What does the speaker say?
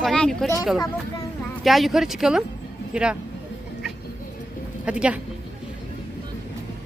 Annem yukarı çıkalım. Gel yukarı çıkalım. Hira. Hadi gel.